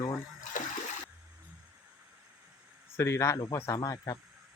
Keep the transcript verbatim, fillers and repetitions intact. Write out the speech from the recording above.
นู้น สรีระหลวงพ่อสามารถครับ